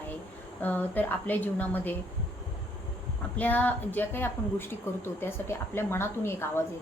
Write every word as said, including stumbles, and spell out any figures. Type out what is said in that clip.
आहे. तर आपल्या जीवनामध्ये आपल्या ज्या काही आपण गोष्टी करतो त्यासाठी आपल्या मनातून एक आवाज येतो.